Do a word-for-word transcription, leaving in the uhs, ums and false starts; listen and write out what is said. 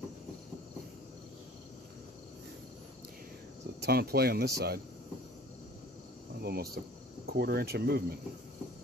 There's a ton of play on this side. Almost a quarter inch of movement.